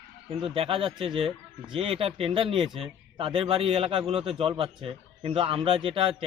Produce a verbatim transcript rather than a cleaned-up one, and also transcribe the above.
কিন্তু দেখা যাচ্ছে যে যে এটা টেন্ডার নিয়েছে তাদের বাড়ির এলাকাগুলোতে জল পাচ্ছে, কিন্তু আমরা যেটা।